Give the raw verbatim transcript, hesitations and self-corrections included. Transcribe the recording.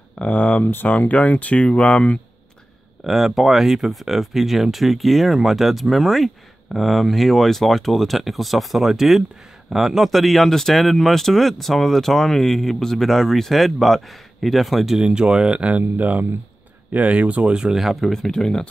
Um, so I'm going to um, uh, buy a heap of, of P G M two gear in my dad's memory. Um, he always liked all the technical stuff that I did. Uh, not that he understood most of it. Some of the time he, he was a bit over his head, but he definitely did enjoy it. And um, yeah, he was always really happy with me doing that.